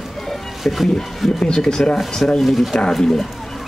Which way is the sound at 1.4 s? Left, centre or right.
Centre.